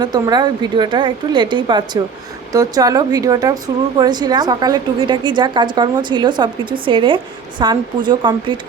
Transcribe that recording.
তোমরা ভিডিওটা একটু লেটেই পাচ্ছ। তো চলো, ভিডিওটা শুরু করেছিলাম সকালে টুকিটাকি যা কাজকর্ম ছিল সব কিছু সেরে স্নান পুজো কমপ্লিট।